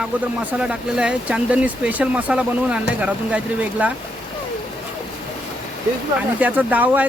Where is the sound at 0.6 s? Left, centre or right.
Centre.